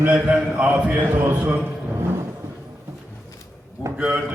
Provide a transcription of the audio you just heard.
Cümleten afiyet olsun. Bu gördüğünüz